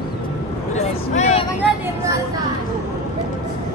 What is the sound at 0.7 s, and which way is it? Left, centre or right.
Vehicle, left.